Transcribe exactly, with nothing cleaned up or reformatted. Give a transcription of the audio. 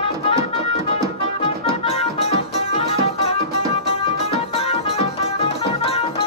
(no speech)